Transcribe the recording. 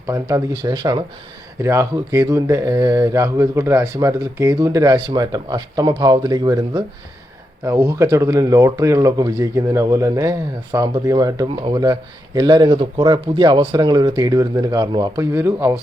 18-ാം തീയതിക്ക് ശേഷമാണ് രാഹു കേതുക്കളുടെ രാശിമാറ്റത്തിൽ കേതുവിന്റെ രാശിമാറ്റം അഷ്ടമഭാവത്തിലേക്ക് വരുന്നത്. ഊഹക്കച്ചവടത്തിലും ലോട്ടറികളിലൊക്കെ വിജയിക്കുന്നതിന്, അതുപോലെ തന്നെ സാമ്പത്തികമായിട്ടും അതുപോലെ എല്ലാ രംഗത്തും കുറേ പുതിയ അവസരങ്ങൾ ഇവരെ തേടി വരുന്നതിന് കാരണമാണ്. അപ്പോൾ ഇവർ